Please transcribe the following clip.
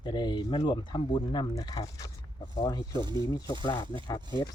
จะได้มาร่วมทำบุญนำนะครับ ก็ขอให้โชคดีมีโชคลาภนะครับ